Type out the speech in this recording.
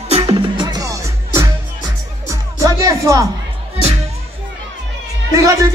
So guess what? Big up the